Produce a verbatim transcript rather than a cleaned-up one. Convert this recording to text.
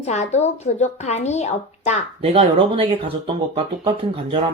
자도 부족함이 없다. 내가 여러분에게 가졌던 것과 똑같은 간절한.